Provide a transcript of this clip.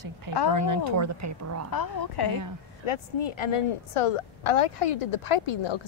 Paper and then tore the paper off. Oh, okay. Yeah. That's neat. And then, so I like how you did the piping though, because